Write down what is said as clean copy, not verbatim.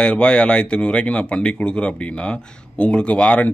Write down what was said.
ரூபாய் 7500 ரூபாய்க்கு நான் பண்ணி கொடுக்குறேன் அப்படின்னா உங்களுக்கு வாரண்டி.